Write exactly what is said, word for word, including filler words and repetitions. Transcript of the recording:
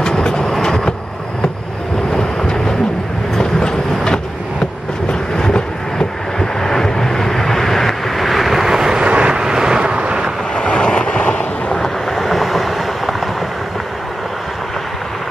(no speech)